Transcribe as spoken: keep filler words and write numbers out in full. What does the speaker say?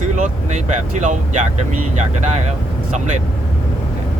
ซื้อรถในแบบที่เราอยากจะมีอยากจะได้แล้วสำเร็จ